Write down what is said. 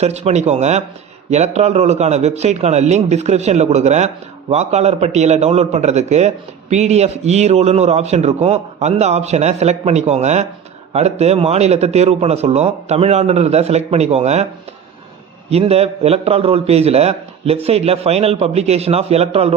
Search பண்ணிக்கோங்க. Electral ரோலுக்கான வெப்சைட்கான link டிஸ்கிரிப்ஷனில் கொடுக்குறேன். வாக்காளர் பட்டியலை டவுன்லோட் பண்ணுறதுக்கு PDF இ ரோலுன்னு ஒரு ஆப்ஷன் இருக்கும். அந்த ஆப்ஷனை செலக்ட் பண்ணிக்கோங்க. அடுத்து மாநிலத்தை தேர்வு பண்ண சொல்லும். தமிழ்நாடுன்றதை செலக்ட் பண்ணிக்கோங்க. இந்த எலக்ட்ரால் ரோல் பேஜில் லெஃப்ட் சைடில் final publication of electoral.